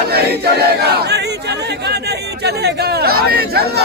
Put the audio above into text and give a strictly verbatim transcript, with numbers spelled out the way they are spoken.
नहीं चलेगा, नहीं चलेगा, नहीं चलेगा।